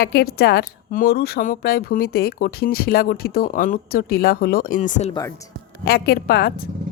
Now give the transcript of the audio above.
1-4 মরু সমপ্রায় ভূমিতে কঠিন শিলাগঠিত অনুচ্চ টিলা হল ইনসেলবার্জ। 1-5।